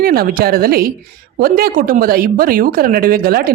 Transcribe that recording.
ವಿಚಾರದಲ್ಲಿ ಒಂದೇ ಕುಟುಂಬದ ಇಬ್ಬರು ಯುವಕರ ನಡುವೆ ಗಲಾಟೆ.